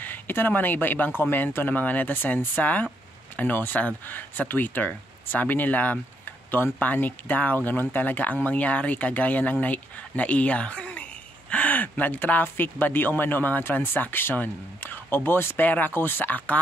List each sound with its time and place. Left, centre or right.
0.0 s speech: left
15.6 s speech: left